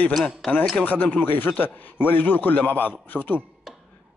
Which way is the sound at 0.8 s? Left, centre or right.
Left.